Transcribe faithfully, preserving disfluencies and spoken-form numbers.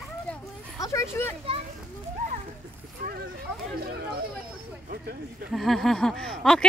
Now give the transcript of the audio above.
I'll trade you it. I'll trade you a Milky Way for Twix. Okay, you got Okay.